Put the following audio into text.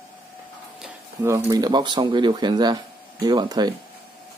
Rồi, mình đã bóc xong cái điều khiển ra như các bạn thấy.